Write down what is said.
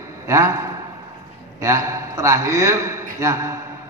Ya. Ya, terakhir ya.